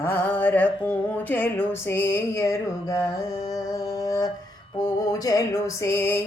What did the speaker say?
పూజలు సేయరుగా, పూజలు.